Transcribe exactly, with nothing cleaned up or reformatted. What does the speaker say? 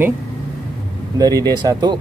Dari D satu.